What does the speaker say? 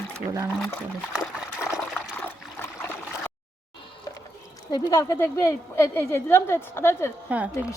বলে আমিও চলে। দেখবি কালকে দেখবি, এই যে দিলাম তো সাদা হয়েছে। হ্যাঁ। দেখবি।